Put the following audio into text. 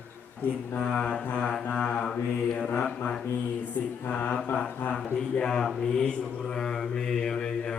Adinnādānā veramaṇī sikkhāpadaṃ samādiyāmi. Surāmeraya